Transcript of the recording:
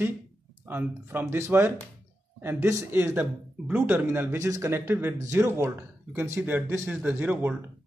And from this wire, and this is the blue terminal which is connected with 0 volt. You can see that this is the 0 volt.